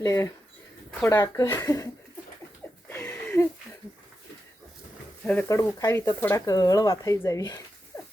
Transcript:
એટલે થોડાક હવે કડવું ખાવી તો થોડાક હળવા થઈ જાવી.